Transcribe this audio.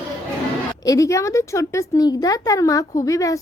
এদিকে আমাদের ছোট্ট স্নিগ্ধা তার মা খুবই ব্যস্ত।